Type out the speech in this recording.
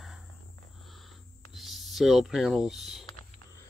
Sail panels.